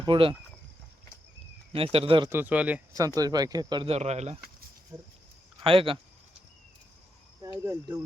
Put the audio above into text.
पुढं नाही तर धर तूच वाले. संतोष भाई खेकड धर राहिला आहे का? काय?